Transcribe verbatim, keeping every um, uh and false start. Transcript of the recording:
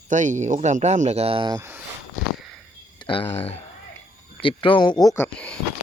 ใส่อกดำตามแล้วก็ อ่า จิบตรงอกอกครับ